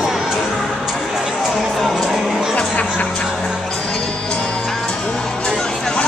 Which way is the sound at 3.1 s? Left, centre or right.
Centre.